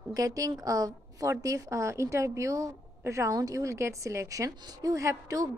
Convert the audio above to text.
Getting for the interview round, you will get selection. You have to.